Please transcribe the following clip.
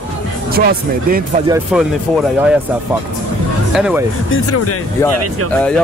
Trust me, det är inte för att jag är full ni får det, jag är så här fucked. Anyway. Vi tror dig. Ja, Jag vet jag. Jag.